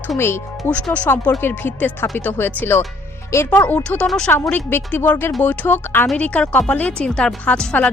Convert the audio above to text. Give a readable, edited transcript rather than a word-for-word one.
মাধ্যমেই উষ্ণ সম্পর্কের ভিত্তি স্থাপিত হয়েছিল। এরপর ঊর্ধ্বতন সামরিক ব্যক্তিবর্গের বৈঠক আমেরিকার কপালে চিন্তার ভাঁজ ফেলার।